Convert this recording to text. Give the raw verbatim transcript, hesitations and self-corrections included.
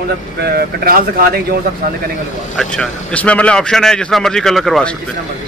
Contrast दिखा देंगे, जो सा पसंद करेंगे लगवा। अच्छा, इसमें मतलब ऑप्शन है, जिस तरह मर्जी कलर करवा सकते हैं।